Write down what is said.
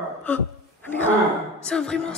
Oh, Amira, c'est un vrai monstre.